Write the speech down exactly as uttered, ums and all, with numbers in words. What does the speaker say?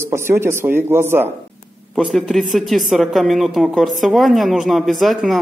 Спасете свои глаза. После тридцати-сорока минутного кварцевания нужно обязательно